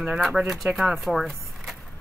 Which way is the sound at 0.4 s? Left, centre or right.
Centre.